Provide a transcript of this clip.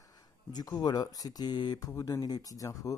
Du coup voilà, c'était pour vous donner les petites infos.